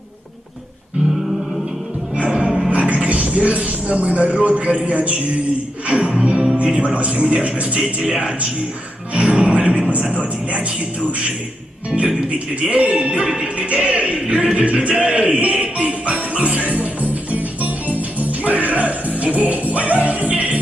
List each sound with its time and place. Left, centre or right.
2.1 s music: right
2.6 s a man's voice: right
9.1 s music: right
9.9 s a man's voice: right
12.5 s speech: right
16.7 s music: right